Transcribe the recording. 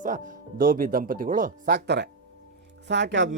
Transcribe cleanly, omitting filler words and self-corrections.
Dobby ದಂಪತಿಗಳು ಸಾಕ್ತಾರೆ. ಸಾಕಾದ್ಮೇಲೆ.